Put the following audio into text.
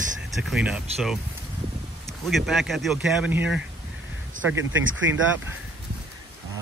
To clean up. So we'll get back at the old cabin here, start getting things cleaned up.